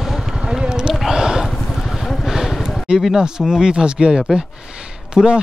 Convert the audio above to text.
ये भी ना सुमो भी फंस गया यहाँ पे पूरा।